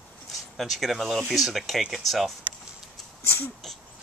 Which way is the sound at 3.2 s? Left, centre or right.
Left.